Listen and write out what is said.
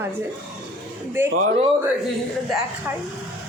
মাঝে দেখি। আরো দেখি। দেখাই।